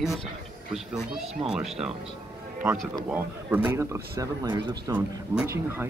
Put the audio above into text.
Inside was filled with smaller stones. Parts of the wall were made up of 7 layers of stone, reaching a height.